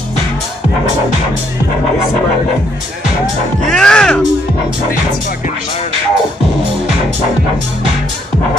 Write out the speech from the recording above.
It's murder. Yeah! It's fucking murder.